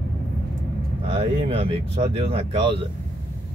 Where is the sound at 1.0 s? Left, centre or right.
Right.